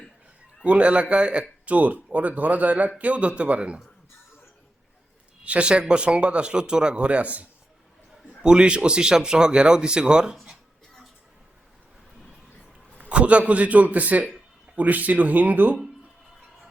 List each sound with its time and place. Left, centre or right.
0.6 s speech: right
5.5 s speech: right
8.4 s speech: centre
13.1 s speech: right